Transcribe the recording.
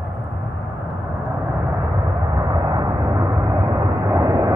(no speech)